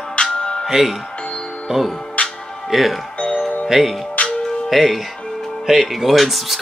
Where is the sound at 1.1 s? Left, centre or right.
Left.